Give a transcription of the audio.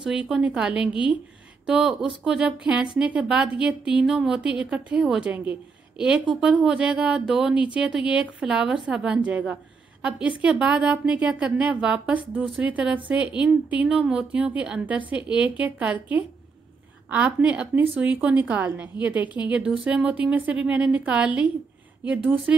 सुई को निकालेंगी तो उसको जब खींचने के बाद ये तीनों मोती इकट्ठे हो जाएंगे, एक ऊपर हो जाएगा, दो नीचे, तो ये एक फ्लावर सा बन जाएगा। अब इसके बाद आपने क्या करना है, वापस दूसरी तरफ से इन तीनों मोतियों के अंदर से एक एक करके आपने अपनी सुई को निकालना है। ये देखें, ये दूसरे मोती में से भी मैंने निकाल ली, ये दूसरी।